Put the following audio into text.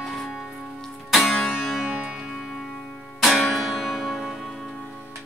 (no speech)